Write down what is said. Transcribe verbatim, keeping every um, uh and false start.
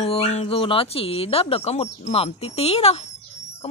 Dù nó chỉ đớp được có một mỏm tí tí thôi.